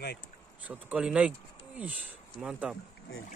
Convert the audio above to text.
Naik. Satu kali naik. Ih, mantap.